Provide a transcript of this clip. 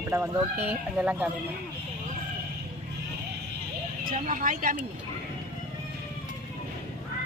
வாங்க. ஓகே, அங்கெல்லாம் காமிங்க. ஹாய் காமிங்க.